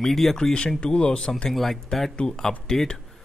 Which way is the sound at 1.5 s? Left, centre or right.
Centre.